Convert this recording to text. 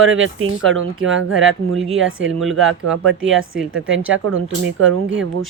व्यक्तींकडून किंवा घरात मुलगी असेल, मुलगा किंवा पती असतील तर त्यांच्याकडून तुम्ही करून घेऊ.